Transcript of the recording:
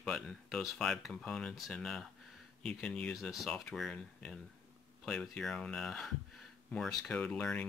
Button, those five components, and you can use this software and play with your own Morse code learning.